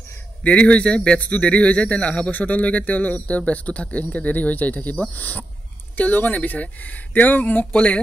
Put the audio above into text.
দেৰি হৈ যায়, বেটছটো দেৰি হৈ যায়, তেনেহ'লে অহা বছৰলৈকে তেওঁৰ বেটছটো থাকে, সেনেকৈ দেৰি হৈ যাই থাকিব। তেওঁলোকেও নিবিচাৰে। তেওঁ মোক ক'লে।